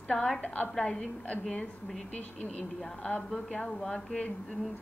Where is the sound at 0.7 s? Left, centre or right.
Centre.